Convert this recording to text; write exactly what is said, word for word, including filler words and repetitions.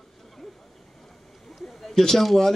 Geçen vali